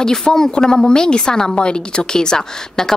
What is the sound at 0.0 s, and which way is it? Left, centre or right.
A woman's voice, centre.